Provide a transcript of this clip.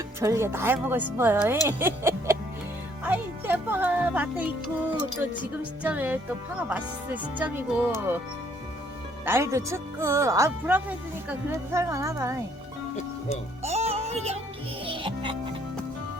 별게 다 해보고 싶어요. 아이, 대파가 밭에 있고 또 지금 시점에 또 파가 맛있을 시점이고 날도 춥고, 아, 불 앞에 있으니까 그래도 살만하다. 어, 연기.